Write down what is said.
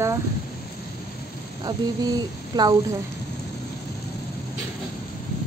अभी भी क्लाउड है।